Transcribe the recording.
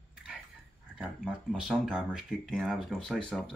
I got my sometimers kicked in. I was going to say something.